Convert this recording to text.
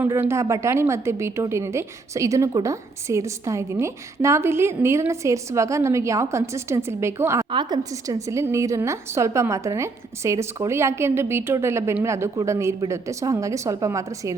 ಕೊಂಡಿರುವಂತಹ ಬಟಾಣಿ ಮತ್ತು ಬೀಟ್ರೋಟ್ ಏನಿದೆ, ಸೊ ಇದನ್ನು ಕೂಡ ಸೇರಿಸ್ತಾ ಇದ್ದೀನಿ. ನಾವಿಲ್ಲಿ ನೀರನ್ನು ಸೇರಿಸುವಾಗ ನಮಗೆ ಯಾವ ಕನ್ಸಿಸ್ಟೆನ್ಸಿಲಿ ಬೇಕು ಆ ಕನ್ಸಿಸ್ಟೆನ್ಸಿಲಿ ನೀರನ್ನು ಸ್ವಲ್ಪ ಮಾತ್ರನೇ ಸೇರಿಸ್ಕೊಳ್ಳಿ. ಯಾಕೆಂದರೆ ಬೀಟ್ರೋಟ್ ಎಲ್ಲ ಬೆಂದಮೇಲೆ ಅದು ಕೂಡ ನೀರು ಬಿಡುತ್ತೆ. ಸೊ ಹಾಗಾಗಿ ಸ್ವಲ್ಪ ಮಾತ್ರ.